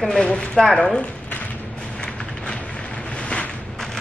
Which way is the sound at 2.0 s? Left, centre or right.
Centre.